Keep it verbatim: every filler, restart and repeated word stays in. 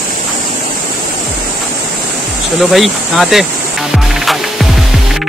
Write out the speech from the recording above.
चलो भाई नहाते।